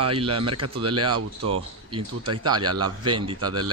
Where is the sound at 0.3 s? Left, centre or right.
Right.